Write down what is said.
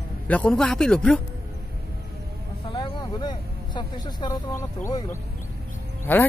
Lah kono ku apik lho, Bro. Masalahnya aku nganggone safety shoes karo celana dawa iki lho. Alah.